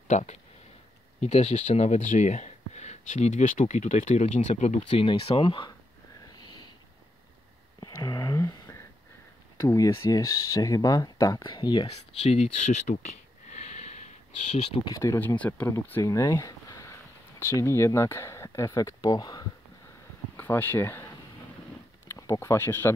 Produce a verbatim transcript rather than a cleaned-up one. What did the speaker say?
Tak. I też jeszcze nawet żyje. Czyli dwie sztuki tutaj w tej rodzince produkcyjnej są. Tu jest jeszcze chyba. Tak, jest. Czyli trzy sztuki. Trzy sztuki w tej rodzince produkcyjnej. Czyli jednak efekt po kwasie, po kwasie.